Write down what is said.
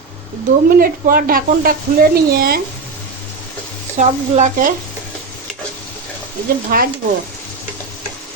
2 minute পর ঢাকনটা খুলে নিয়ে সবগুলাকে এই যে ভাজবো।